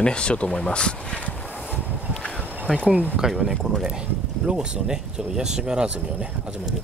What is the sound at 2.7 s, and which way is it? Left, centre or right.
Speech, centre.